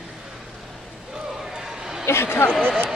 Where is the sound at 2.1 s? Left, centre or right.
Left.